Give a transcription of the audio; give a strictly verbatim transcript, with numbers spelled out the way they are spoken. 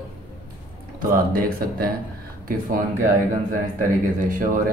तो आप देख सकते हैं कि फ़ोन के आइकन्स हैं इस तरीके से शो हो रहे हैं।